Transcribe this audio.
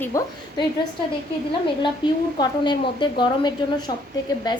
দিব। তো এই ড্রেসটা দেখিয়ে দিলাম। এগুলা পিওর কটনের মধ্যে, গরমের জন্য সব থেকে বেস্ট।